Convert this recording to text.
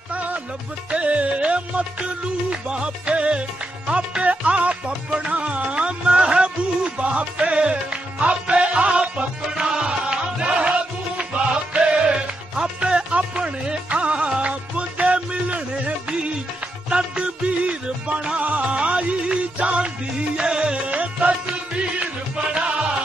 तालब ते मतलूब आपे, आपे आप अपना महबूब आपे, आपे आप अपना महबूब आपे, आपे अपने आप दे मिलने दी तदबीर बनाई जांदी ए, तदबीर बना।